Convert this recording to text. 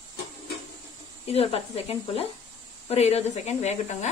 இது ஒரு 10 செகண்ட் போல, ஒரு 20 செகண்ட் வேகட்டுங்க.